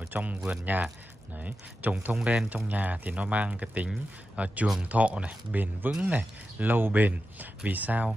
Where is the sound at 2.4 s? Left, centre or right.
Right.